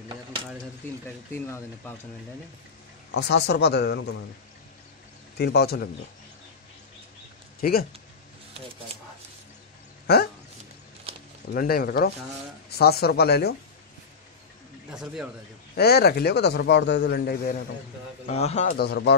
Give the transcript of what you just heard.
ले जाता हूँ 7.5, तीन पैकेट, तीन पाउच देने, पाउच में ले ले। और 700 रुपया दे देना तुम्हें, तीन पाउच ले दो, ठीक है? हैं? लंडाई मत करो, 700 रुपया ले लो। 10 रुपया और दे दो। ए, रख लियो, 10 रुपया और दे दो, लंडाई दे रहे हैं तुम। हाँ, हाँ, 10 रुपया।